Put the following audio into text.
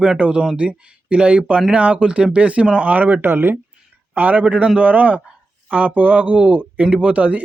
అవుతుంది. ఇలా ఈ పండిన ఆకులు తెంపేసి మనం ఆరబెట్టాలి. ఆరబెట్టడం ద్వారా ఆ పొగాకు ఎండిపోతుంది.